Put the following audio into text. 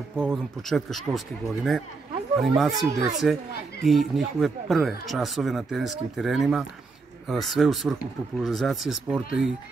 Povodom početka školske godine, animaciju dece i njihove prve časove na teniskim terenima, sve u svrhu popularizacije sporta i